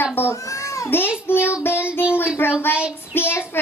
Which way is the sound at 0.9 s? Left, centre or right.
Left.